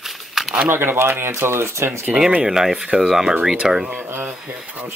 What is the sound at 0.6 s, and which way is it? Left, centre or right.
Speech, right.